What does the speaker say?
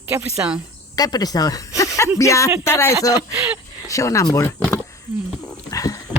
Capri-Sun. 까뿌리서. 미안, 따라해서. 시원한 물.